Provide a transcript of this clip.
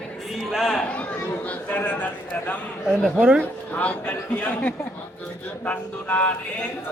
ஜீவ சரதசதம். அதன் பொருள் மாங்கல்யம் தந்துனானே.